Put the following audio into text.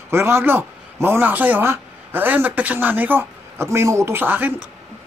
Kuya Ronaldo, mauna ako sa'yo, ha? Eh, nag-text ang nanay ko at may inuutos sa akin.